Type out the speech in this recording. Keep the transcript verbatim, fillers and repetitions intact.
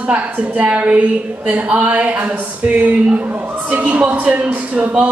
Artifact of dairy, then I am a spoon, sticky bottomed to a bowl.